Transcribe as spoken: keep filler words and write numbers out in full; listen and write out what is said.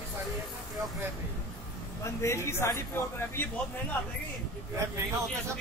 साड़ी है sir, pure crepe है। बंदेज की साड़ी प्योर क्रेप, ये बहुत महंगा आता है क्या ये? क्रेप महंगा होता है सर।